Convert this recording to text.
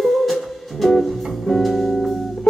(no speech)